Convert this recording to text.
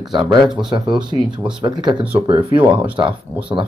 Aberto, você vai fazer o seguinte, você vai clicar aqui no seu perfil, ó, onde está mostrando a